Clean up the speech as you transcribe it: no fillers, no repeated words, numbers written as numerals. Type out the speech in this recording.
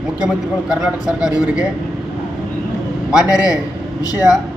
ಮುಖ್ಯಮಂತ್ರಿಗಳು, ಕರ್ನಾಟಕ ಸರ್ಕಾರ ಇವರಿಗೆ. ಮಾನ್ಯರೇ, ವಿಷಯ.